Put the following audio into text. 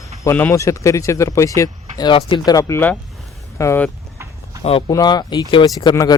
पण नमो शेतकरीचे जर पैसे असतील तर आपल्याला पुन्हा eKYC करणं.